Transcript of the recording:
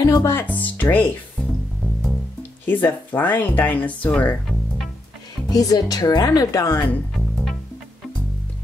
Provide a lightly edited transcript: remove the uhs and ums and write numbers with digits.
Dinobot Strafe. He's a flying dinosaur. He's a pteranodon.